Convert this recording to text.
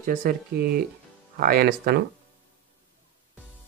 వచ్చేసరికి హాయ్ అని ఇస్తాను.